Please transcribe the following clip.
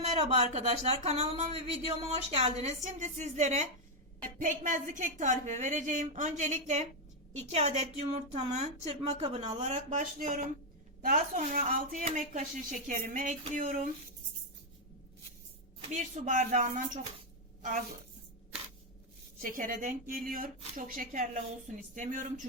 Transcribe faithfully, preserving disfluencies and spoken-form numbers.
Merhaba arkadaşlar, kanalıma ve videoma hoş geldiniz. Şimdi sizlere pekmezli kek tarifi vereceğim. Öncelikle iki adet yumurtamı çırpma kabına alarak başlıyorum. Daha sonra altı yemek kaşığı şekerimi ekliyorum. Bir su bardağından çok az şekere denk geliyor. Çok şekerli olsun istemiyorum. Çünkü